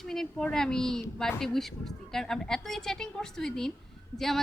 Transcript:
Minute পরে আমি birthday wish করছি, কারণ আমরা এতই চ্যাটিং করছি ওই দিন যে আমার।